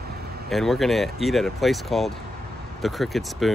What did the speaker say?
And we're gonna eat at a place called The Crooked Spoon.